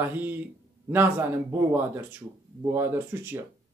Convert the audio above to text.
نازانم بۆ وا دەرچوو، بۆ وا دەرچوو چییە؟